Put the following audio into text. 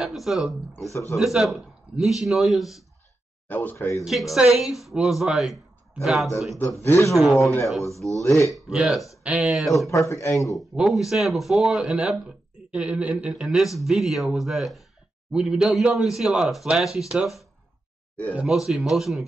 Episode. This episode, Nishinoya's that was crazy. Kick save was like godly. The visual on that was lit, bro. Yes, and that was perfect angle. What we were saying before in this video was that you don't really see a lot of flashy stuff. Yeah, it's mostly emotional.